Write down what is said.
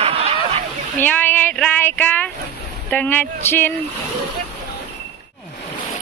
Mi oi ngai rai ka, tengachin.